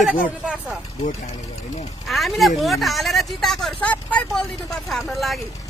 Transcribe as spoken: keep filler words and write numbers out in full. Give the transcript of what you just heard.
हुनुपर्छ। भोट हालेको होइन, हामीले भोट हालेर जिताएकोहरू सबै बोलिदिनुपर्छ हाम्रो लागि।